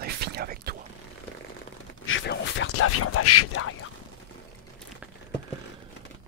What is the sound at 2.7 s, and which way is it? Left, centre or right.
Speech, left.